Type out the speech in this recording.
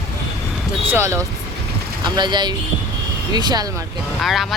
তো চলো আমরা যাই বিশাল মার্কেট। আর আমার।